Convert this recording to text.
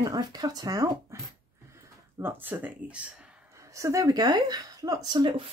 I've cut out lots of these. So there we go, lots of little